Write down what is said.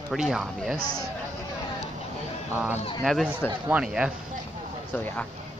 Pretty obvious. Now this is the 20th, so yeah.